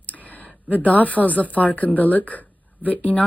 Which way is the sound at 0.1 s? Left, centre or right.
Left.